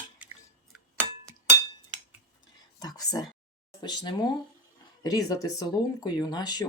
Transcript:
Так, все. Почнемо різати соломкою наші.